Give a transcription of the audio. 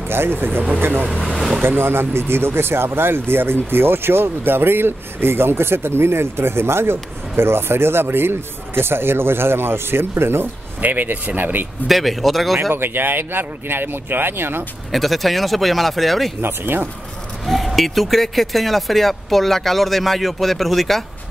Que hay, dice yo, ¿por qué no? ¿Por qué no han admitido que se abra el día 28 de abril y aunque se termine el 3 de mayo? Pero la feria de abril, que es lo que se ha llamado siempre, ¿no? Debe de ser en abril. Debe, otra cosa. Porque ya es una rutina de muchos años, ¿no? Entonces este año no se puede llamar la feria de abril. No, señor. ¿Y tú crees que este año la feria, por la calor de mayo, puede perjudicar?